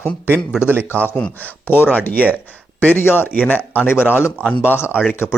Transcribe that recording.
பெண் விடுதலைக்காகவும் போராடிய பெரியார் என அனைவராலும் அன்பாக அழைக்கப்படும்.